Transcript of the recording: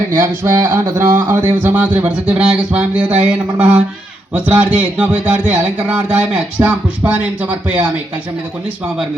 విశ్వ దేవ సమాశ్రీ వరసిద్ధి వినాయక స్వామి దేవతాయ నమః. వస్త్రార్థే యజ్ఞోపేతార్థే అలంకరణార్థాయ అక్షతాం పుష్పాన్ని సమర్పయామి. కలశం మీద కొన్ని, స్వామివారి మీద.